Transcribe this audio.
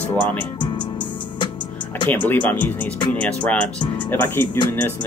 Salami. I can't believe I'm using these puny ass rhymes. If I keep doing this in